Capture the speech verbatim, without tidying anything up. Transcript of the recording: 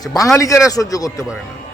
বাঙালিকে এরা সহ্য করতে পারে না।